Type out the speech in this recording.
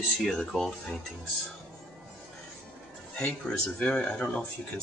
You see are the gold paintings. The paper is a very, I don't know if you can